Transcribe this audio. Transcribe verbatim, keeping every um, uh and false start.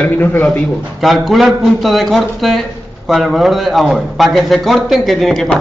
Términos relativos. Calcula el punto de corte para el valor de... Vamos a ver, para que se corten, ¿qué tiene que pasar?